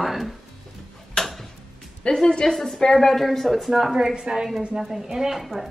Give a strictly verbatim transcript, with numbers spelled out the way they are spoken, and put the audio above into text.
This is just a spare bedroom, so it's not very exciting. There's nothing in it, but